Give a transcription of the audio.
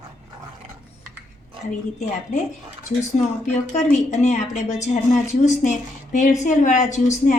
આવી રીતે આપણે જ્યુસનો ઉપયોગ કરવી અને આપણે બજારના જ્યુસને, ભેળસેળવાળા જ્યુસને.